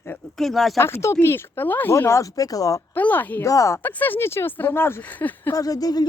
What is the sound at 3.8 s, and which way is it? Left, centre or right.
Speech, left.